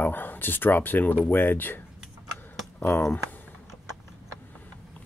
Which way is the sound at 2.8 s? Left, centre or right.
Left.